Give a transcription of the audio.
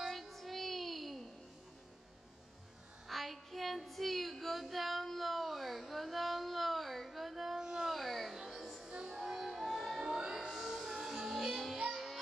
Towards me. I can't see you. Go down lower. Go down lower. Go down lower. Yeah.